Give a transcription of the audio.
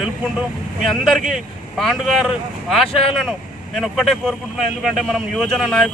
తెలుపుకుంటూ మీ అందరికీ పాండు గారు ఆశయాలను నేను ఒక్కటే కోరుకుంటున్నాను. ఎందుకంటే మనం యువజన నాయకులు.